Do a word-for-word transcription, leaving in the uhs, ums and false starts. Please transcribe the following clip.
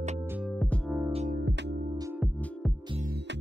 (no speech)